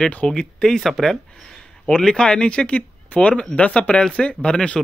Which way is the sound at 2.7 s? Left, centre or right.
Left.